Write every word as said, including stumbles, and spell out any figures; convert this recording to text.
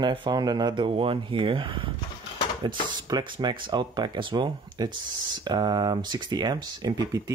I found another one here. It's Plexmax Outpack as well. It's um, sixty amps M P P T.